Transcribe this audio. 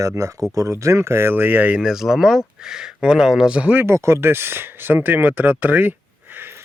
Одна кукурудзинка, але я її не зламав. Вона у нас глибоко, десь сантиметра 3.